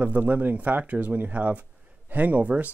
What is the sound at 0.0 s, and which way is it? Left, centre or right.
Speech, right.